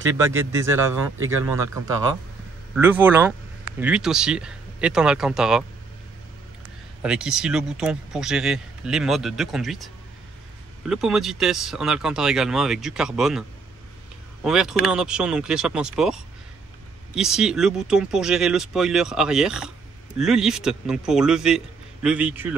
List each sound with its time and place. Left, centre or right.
0.2 s speech: centre
2.7 s speech: centre
7.0 s speech: centre
10.9 s speech: centre